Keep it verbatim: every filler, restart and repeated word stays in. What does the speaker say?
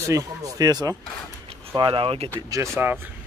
See, stay so. Father, I will get it dressed off.